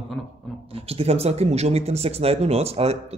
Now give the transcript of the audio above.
Ano. Protože ty femcelky můžou mít ten sex na jednu noc, ale